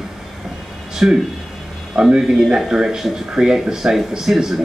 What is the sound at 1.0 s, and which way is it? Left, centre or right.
Speech, centre.